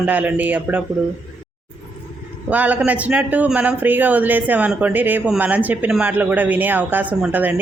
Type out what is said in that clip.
ఉండాలండి అప్పుడప్పుడు. వాళ్ళకు నచ్చినట్టు మనం ఫ్రీగా వదిలేసామనుకోండి, రేపు మనం చెప్పిన మాటలు కూడా వినే అవకాశం ఉంటుందండి.